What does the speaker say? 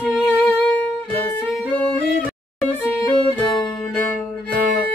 سی لا سی دو می دو سی دو لا لا لا.